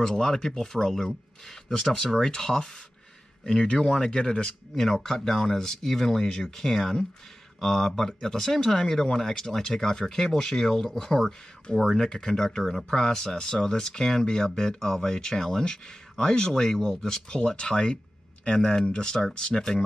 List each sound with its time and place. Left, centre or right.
0.0 s speech: centre
3.7 s speech: centre
4.7 s speech: centre
11.7 s speech: centre
12.9 s speech: centre